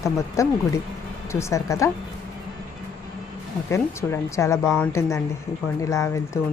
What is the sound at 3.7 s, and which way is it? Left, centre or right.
Speech, centre.